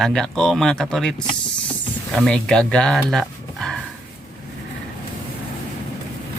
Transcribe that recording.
Aga ko mga katorits, kami gagala.